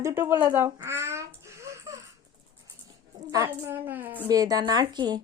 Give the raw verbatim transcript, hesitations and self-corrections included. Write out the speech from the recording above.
দুটো বলে দাও। আর বেদানা। আর কি?